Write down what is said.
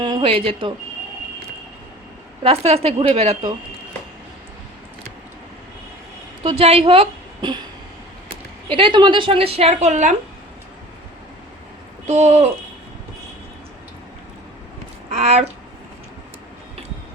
হয়ে যেত, রাস্তায় রাস্তায় ঘুরে বেড়াতো। তো যাই হোক, এটাই তোমাদের সঙ্গে শেয়ার করলাম। তো আর।